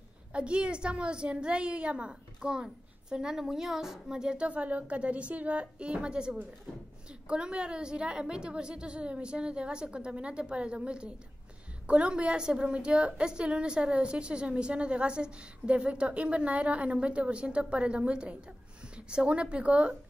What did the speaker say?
Aquí estamos en Radio Llama con Fernando Muñoz, Matías Tófalo, Catarí Silva y Matías Sepúlveda. Colombia reducirá en 20% sus emisiones de gases contaminantes para el 2030. Colombia se prometió este lunes a reducir sus emisiones de gases de efecto invernadero en un 20% para el 2030, según explicó